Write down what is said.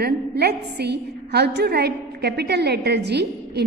Let's see how to write capital letter G in.